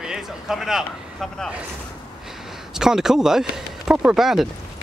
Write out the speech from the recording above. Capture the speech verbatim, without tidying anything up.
He is. I'm coming up, coming up. It's kind of cool though. Proper abandoned.